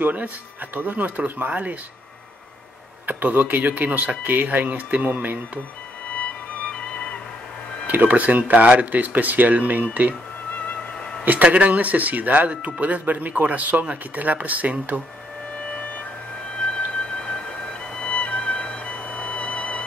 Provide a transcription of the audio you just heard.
A todos nuestros males, a todo aquello que nos aqueja en este momento. Quiero presentarte especialmente esta gran necesidad. Tú puedes ver mi corazón, aquí te la presento.